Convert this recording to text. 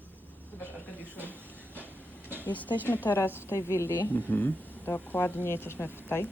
Zobacz, Arkadiuszu. Jesteśmy teraz w tej willi. Dokładnie jesteśmy w tej.